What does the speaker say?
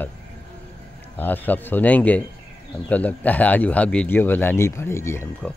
आप सब सुनेंगे, हमको लगता है आज वहाँ वीडियो बनानी पड़ेगी हमको।